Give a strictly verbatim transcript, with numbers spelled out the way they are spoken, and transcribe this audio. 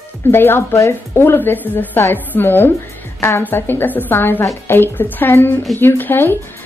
They are both, all of this is a size small. Um, so I think that's a size like eight to ten U K.